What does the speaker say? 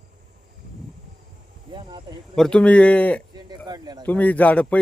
या ना आता इकडे. बरं, तुम्ही शेंडे काढलेला. तुम्ही झाडं.